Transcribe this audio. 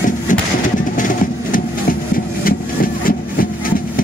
(no speech)